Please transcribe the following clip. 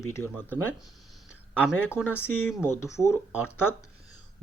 ভিডিওর মাধ্যমে। আমি এখন আছি মধুপুর, অর্থাৎ।